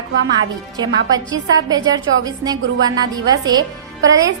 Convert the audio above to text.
રાખવામાં આવી, જેમાં 25/7/2024ને ગુરુવારના દિવસે પ્રદેશ.